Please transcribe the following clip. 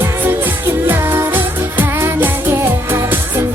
솔직히 너를 화나게 할.